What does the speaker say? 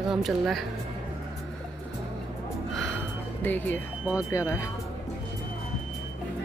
काम चल रहा है, देखिए बहुत प्यारा है।